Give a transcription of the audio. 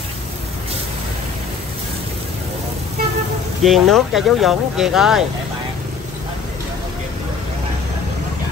Truyền nước cho chú Dũng Kiệt ơi.